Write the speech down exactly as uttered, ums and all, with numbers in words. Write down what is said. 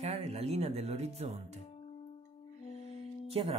La linea dell'orizzonte. Chi avrà